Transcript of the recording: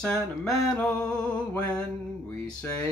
Sentimental when we say.